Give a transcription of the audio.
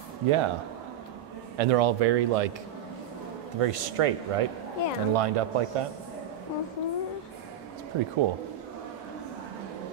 Yeah. And they're all very, like, very straight, right? Yeah. And lined up like that? Mm-hmm. It's pretty cool.